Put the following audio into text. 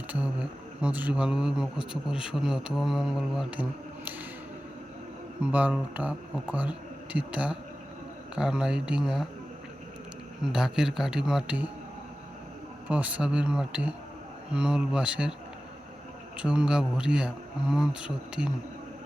হবে। মন্ত্রটি ভালোভাবে মুখস্থ করে শনি অথবা মঙ্গলবার দিন 12টা প্রকার তিতা, কানাই ডিঙা, ঢাকের কাঠি মাটি, প্রস্রাবের মাটি, নল বাঁশের চোঙ্গা ভরিয়া মন্ত্র 3।